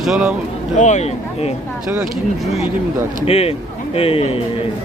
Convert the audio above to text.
전화 예, 예. 제가 김주일입니다. 예.